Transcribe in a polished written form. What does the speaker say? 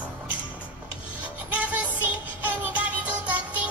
I never seen anybody do the thing.